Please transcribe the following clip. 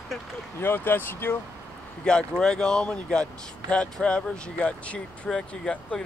You know what that should do? You got Gregg Allman, you got Pat Travers, you got Cheap Trick, you got, look at